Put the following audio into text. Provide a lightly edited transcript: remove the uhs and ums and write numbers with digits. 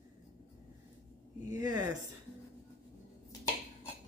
Yes.